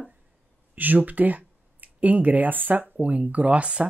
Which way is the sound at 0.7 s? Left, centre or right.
Right.